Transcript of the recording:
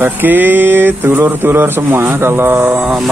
Bagi dulur-dulur semua, kalau